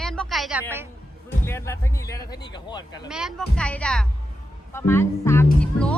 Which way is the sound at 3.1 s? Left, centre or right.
Centre.